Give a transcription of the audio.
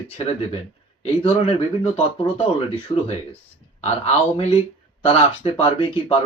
ছেড়ে দেবেন, এই ধরনের বিভিন্ন তৎপরতা অলরেডি শুরু হয়ে গেছে। আর আওয়ামী লীগ তারা আসতে পারবে কি পারবে।